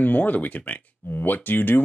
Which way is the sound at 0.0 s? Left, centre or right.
Left.